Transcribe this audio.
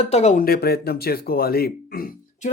ఉండే ప్రయత్నం చేసుకోవాలి.